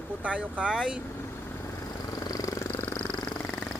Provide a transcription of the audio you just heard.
Po tayo kay